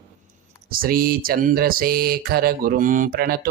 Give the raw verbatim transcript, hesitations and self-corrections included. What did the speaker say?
శ్రీచంద్రశేఖరగురుం ప్రణతో.